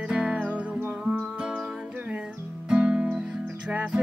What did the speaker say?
Out a wandering. Traffic.